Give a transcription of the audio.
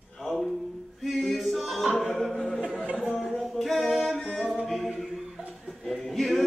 Peace on earth, can it be? You.